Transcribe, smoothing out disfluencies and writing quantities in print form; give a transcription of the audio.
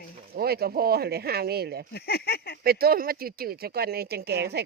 โอ้ย ก็พอหั่นแหละ ห้าวนี่แหละ ไปต้มให้มันจืดๆ ซะก่อน นี่จั่งแกงใส่